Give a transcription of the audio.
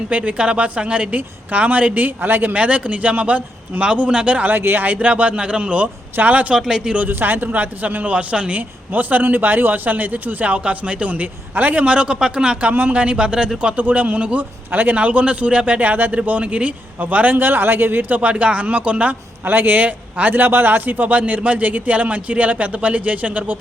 వికారాబాద్, సంగారెడ్డి, కామారెడ్డి, అలాగే మెదక్, నిజామాబాద్, మహబూబ్ నగర్, అలాగే హైదరాబాద్ నగరంలో చాలా చోట్ల అయితే ఈరోజు సాయంత్రం రాత్రి సమయంలో వర్షాలని మోస్తరు నుండి భారీ వర్షాలను అయితే చూసే అవకాశం అయితే ఉంది. అలాగే మరొక పక్కన ఖమ్మం కానీ, భద్రాద్రి కొత్తగూడెం, మునుగు, అలాగే నల్గొండ, సూర్యాపేట, యాదాద్రి భువనగిరి, వరంగల్, అలాగే వీటితో పాటుగా హన్మకొండ, అలాగే ఆదిలాబాద్, ఆసిఫాబాద్, నిర్మల్, జగిత్యాల, మంచిర్యాల, పెద్దపల్లి, జయశంకర్.